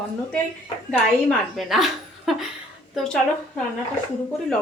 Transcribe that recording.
অন্য তেল গায়েই মাখবে না। তো চলো রান্নাটা শুরু করি।